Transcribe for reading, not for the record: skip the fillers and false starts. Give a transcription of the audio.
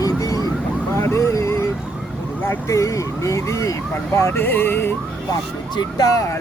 நீதி பண்பாடு, பொது வாழ்க்கை நீதி பண்பாடு, வாக்குச்சீட்டால்.